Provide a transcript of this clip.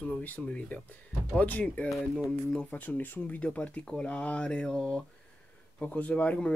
Un nuovissimo video. Oggi non faccio nessun video particolare o cose varie, come.